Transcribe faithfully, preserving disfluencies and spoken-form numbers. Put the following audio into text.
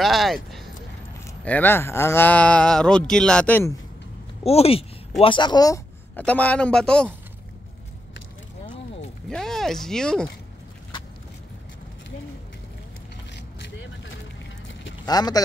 Alright. Ayan na, ang uh, roadkill natin. Uy, wasak oh. Natamaan ng bato. Oh. Yeah, it's new. Ah, matagal.